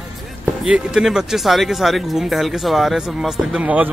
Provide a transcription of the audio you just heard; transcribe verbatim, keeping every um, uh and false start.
ये इतने बच्चे सारे के सारे घूम टहल के सब आ रहे हैं, सब मस्त एकदम मौज।